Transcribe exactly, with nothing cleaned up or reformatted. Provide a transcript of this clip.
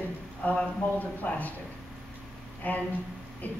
Uh, molded plastic. And it